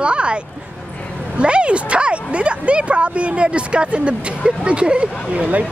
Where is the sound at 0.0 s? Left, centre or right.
Right.